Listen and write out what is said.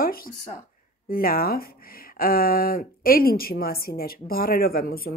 Սա։ Լավ։ Էլ ինչի մասին էր, բառերով եմ ուզում։